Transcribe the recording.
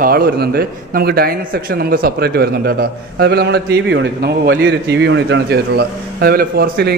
Hall വരുന്നുണ്ട്. നമുക്ക് dining section നമുക്ക് സെപ്പറേറ്റ് വരുന്നുണ്ട് കേട്ടോ. അതേപോലെ നമ്മുടെ TV unit, നമുക്ക് വലിയൊരു TV യൂണിറ്റാണ് ചെയ്തിട്ടുള്ളത്. അതേപോലെ ഫോർ സീലിംഗ്.